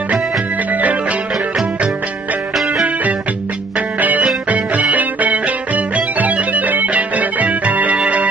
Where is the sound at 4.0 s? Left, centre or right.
Right.